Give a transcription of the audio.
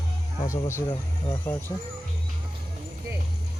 পাশাপাশি রাখা আছে।